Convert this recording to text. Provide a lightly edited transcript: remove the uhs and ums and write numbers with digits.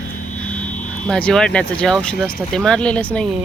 भाजी वाढण्याचं जे औषध असतं ते मारलेलंच नाही आहे.